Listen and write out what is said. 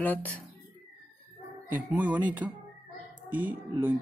Es muy bonito y lo